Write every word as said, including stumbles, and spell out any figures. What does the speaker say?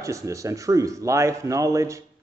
Righteousness and truth, life, knowledge,